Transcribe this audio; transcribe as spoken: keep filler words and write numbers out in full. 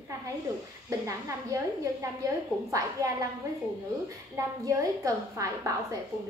Ta thấy được bình đẳng nam giới, nhưng nam giới cũng phải ga lăng với phụ nữ, nam giới cần phải bảo vệ phụ nữ.